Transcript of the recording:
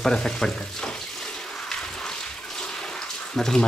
पर इफेक्ट पड़ता है। मैं तो।